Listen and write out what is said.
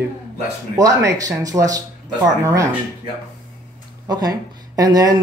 Less manipulation. Well, that makes sense. Less farting around. Yep. Okay. And then